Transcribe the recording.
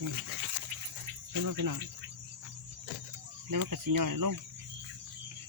เห็นบ่พี่น้อง เดี๋ยวมันก็สิย่อยลง